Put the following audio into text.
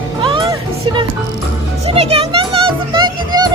Aa, Şira. Şira gelmen lazım, ben gidiyorum.